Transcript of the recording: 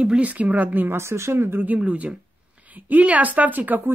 близким родным, а совершенно другим людям. Или оставьте какую-то